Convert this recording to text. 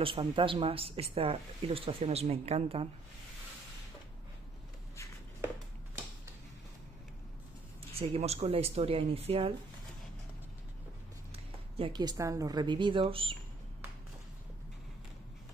Los fantasmas, estas ilustraciones me encantan. Seguimos con la historia inicial. Y aquí están los revividos.